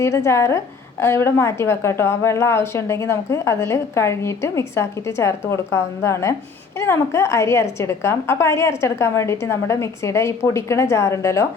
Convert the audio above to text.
മിക്സിയുടെ ജാറ് ഇവിടെ മാറ്റി വെക്കാം കേട്ടോ. ആ വെള്ളം ആവശ്യമുണ്ടെങ്കിൽ നമുക്ക് അതിൽ കഴുകിയിട്ട് മിക്സാക്കിയിട്ട് ചേർത്ത് കൊടുക്കാവുന്നതാണ്. ഇനി നമുക്ക് അരി അരച്ചെടുക്കാം. അപ്പോൾ അരി അരച്ചെടുക്കാൻ വേണ്ടിയിട്ട് നമ്മുടെ മിക്സിയുടെ ഈ പൊടിക്കണ ജാറുണ്ടല്ലോ,